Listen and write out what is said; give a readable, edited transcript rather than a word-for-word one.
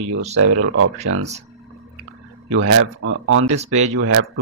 You several options. You have on this page you have to